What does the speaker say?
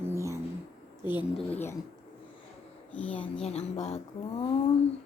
Yan. Duyan-duyan. Ayan, yan ang bagong.